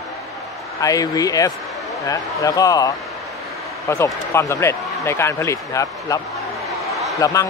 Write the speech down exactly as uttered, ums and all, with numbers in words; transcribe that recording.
ไอ วี เอฟ นะแล้วก็ ประสบความสำเร็จในการผลิตนะครับรับ ละมั่ง